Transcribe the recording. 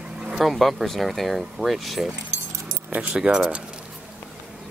Chrome bumpers and everything are in great shape. Actually got a